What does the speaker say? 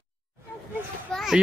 This is fun.